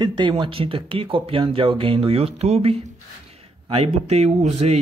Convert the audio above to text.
Tentei uma tinta aqui, copiando de alguém no YouTube. Aí botei, usei.